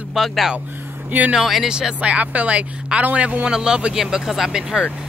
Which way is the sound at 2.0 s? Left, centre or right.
Right.